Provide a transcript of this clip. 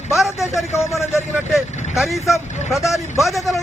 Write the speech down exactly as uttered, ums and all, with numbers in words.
భారతదేశానికి అవమానం జరిగినట్టే. కనీసం ప్రధాని బాధ్యతలను.